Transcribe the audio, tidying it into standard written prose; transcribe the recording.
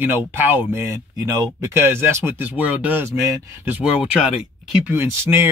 power, man, because that's what this world does, man. This world will try to keep you ensnared.